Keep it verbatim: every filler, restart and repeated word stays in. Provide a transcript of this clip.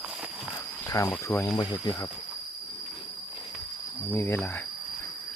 ข้างบักทัวยังบ่เฮ็ดอยู่ครับ บ่มีเวลา